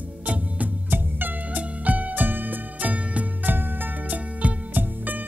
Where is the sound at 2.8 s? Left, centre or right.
Right.